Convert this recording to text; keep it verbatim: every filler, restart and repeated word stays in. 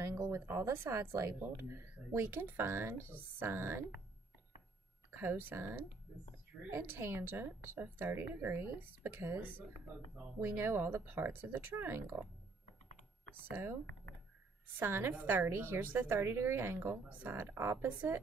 Triangle with all the sides labeled, we can find sine, cosine, and tangent of thirty degrees because we know all the parts of the triangle. So sine of thirty, here's the thirty degree angle, side opposite.